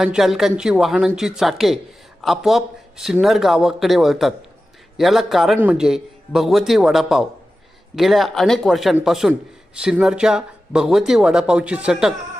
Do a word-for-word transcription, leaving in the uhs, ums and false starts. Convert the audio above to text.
चालकांची वाहनांची चाके आपोआप सिन्नर गावाकडे वळतात. याला कारण म्हणजे भगवती वडापाव. गेल्या अनेक वर्षांपासून सिन्नरच्या भगवती वडापावची चटक.